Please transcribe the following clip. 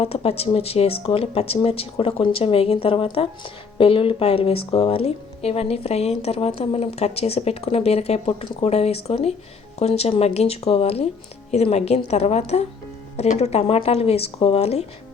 తర్వాత పచ్చిమిర్చి వేసుకోవాలి. పచ్చిమిర్చి కూడా కొంచెం వేగిన తర్వాత వెల్లుల్లిపాయలు వేసుకోవాలి. ఇవన్నీ ఫ్రై అయిన తర్వాత మనం కట్ చేసి పెట్టుకున్న బీరకాయ పొట్టును కూడా వేసుకొని కొంచెం మగ్గించుకోవాలి. ఇది మగ్గిన తర్వాత 2 టమాటాలు వేసుకోవాలి.